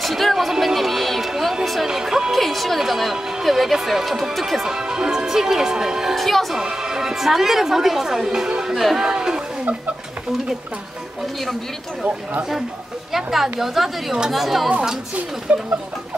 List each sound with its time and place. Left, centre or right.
0.0 s music: centre
2.3 s a woman's voice: centre
4.6 s a woman's voice: centre
6.1 s a woman's voice: centre
6.6 s a woman's voice: centre
13.1 s a woman's voice: centre
15.5 s a sound: right